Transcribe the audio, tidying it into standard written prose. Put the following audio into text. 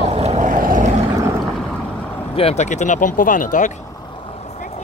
Wiem, takie to napompowane, tak?